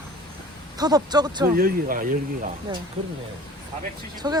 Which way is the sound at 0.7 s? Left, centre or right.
Centre.